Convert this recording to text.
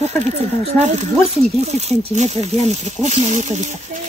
Луковица должна быть 8-10 сантиметров в диаметре, крупная луковица.